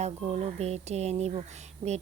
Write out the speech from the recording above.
গুলো বেটে নিব।